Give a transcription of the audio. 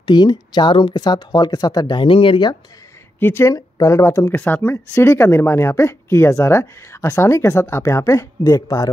3, 4 room के साथ, hall के साथ dining area, kitchen, toilet bathroom के साथ में सीढ़ी का निर्माण यहाँ पे किया जा रहा है। आसानी के साथ आप यहाँ पे देख पा रहे हो।